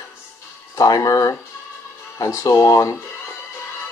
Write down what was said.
timer, and so on.